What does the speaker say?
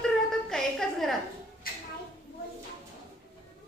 राहतात का एकाच घरात?